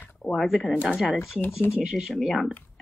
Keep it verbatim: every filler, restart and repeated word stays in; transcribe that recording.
我儿子可能当下的心心情是什么样的。